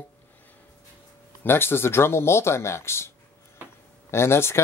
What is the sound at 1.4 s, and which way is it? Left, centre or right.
Speech, left.